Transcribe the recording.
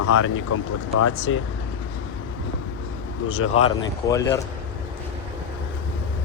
Гарній комплектації. Дуже гарний колір.